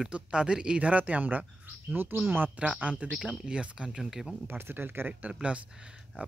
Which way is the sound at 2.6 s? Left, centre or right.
Right.